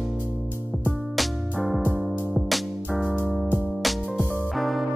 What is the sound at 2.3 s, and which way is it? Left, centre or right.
Music, centre.